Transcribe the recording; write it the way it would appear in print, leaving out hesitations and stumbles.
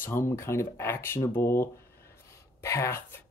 Some kind of actionable path.